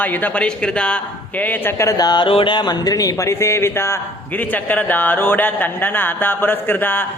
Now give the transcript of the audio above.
யுத பரிஷ்கிருதா கேய சக்கரதாரூட Mantrini பரிசேவிதா கிரிச்சக்கரதாரூட தண்டநாதா புரஸ்கிருதா.